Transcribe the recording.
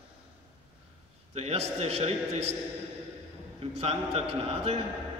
Der erste Schritt ist Empfang der Gnade.